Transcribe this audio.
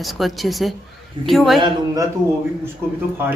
इसको अच्छे से। क्यों भाई? लूंगा तो वो भी, उसको भी तो फाड़।